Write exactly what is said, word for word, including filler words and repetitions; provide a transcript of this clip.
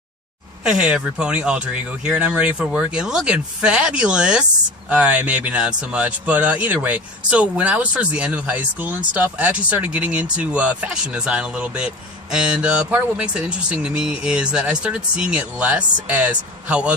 Hey, hey, every pony, Alter Ego here, and I'm ready for work and looking fabulous! Alright, maybe not so much, but uh, either way. So when I was towards the end of high school and stuff, I actually started getting into uh, fashion design a little bit, and uh, part of what makes it interesting to me is that I started seeing it less as how